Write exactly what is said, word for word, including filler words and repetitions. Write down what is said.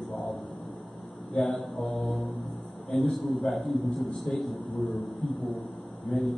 Involved in. That, um, and this goes back even to the statement where people, many.